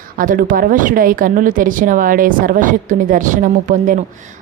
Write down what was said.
అతడు పరవశుడై కన్నులు తెరిచిన వాడే సర్వశక్తుని దర్శనము పొందెను.